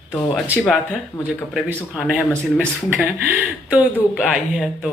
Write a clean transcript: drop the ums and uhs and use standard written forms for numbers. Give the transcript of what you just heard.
तो अच्छी बात है, मुझे कपड़े भी सुखाने हैं, मशीन में सूख गए तो धूप आई है। तो।